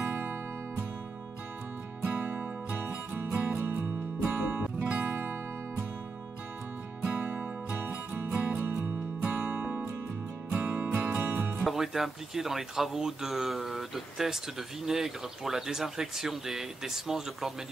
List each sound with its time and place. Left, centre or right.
0.0 s music: right
2.7 s music: right
5.1 s music: right
7.0 s music: right
9.2 s music: right
11.1 s music: right
11.6 s speech: centre